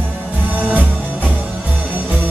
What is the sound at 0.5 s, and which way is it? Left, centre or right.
Music, right.